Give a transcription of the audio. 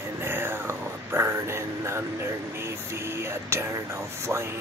In hell, burning underneath the eternal flame.